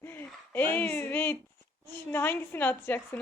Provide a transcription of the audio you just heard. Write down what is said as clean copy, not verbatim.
Evet. Şimdi hangisini atacaksın?